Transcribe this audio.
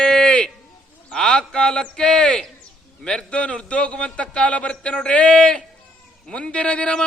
ಆ ಕಾಲಕ್ಕೆ ಮೆರ್ದು ನುರ್ದೋಗುವಂತ ಕಾಲ ಬರುತ್ತೆ ನೋಡ್ರಿ. ಮುಂದಿನ ದಿನ.